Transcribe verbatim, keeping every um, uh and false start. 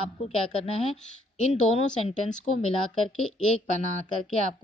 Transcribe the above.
आपको क्या करना है, इन दोनों सेंटेंस को मिला करके एक बना करके आपको।